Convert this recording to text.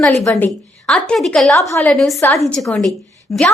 ఇవ్వండి. అత్యధిక లాభాలను సాధించుకోండి.